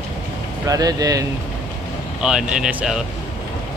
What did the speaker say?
Rather than on NSL.